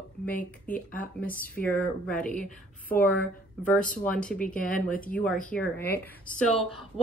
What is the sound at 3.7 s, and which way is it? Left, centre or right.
A woman's voice, left.